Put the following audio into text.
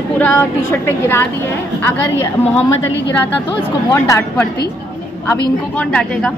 पूरा T shirt पे गिरा दिए है। अगर ये मोहम्मद अली गिराता तो इसको बहुत डांट पड़ती, अब इनको कौन डांटेगा।